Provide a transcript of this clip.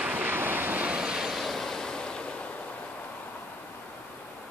(no speech)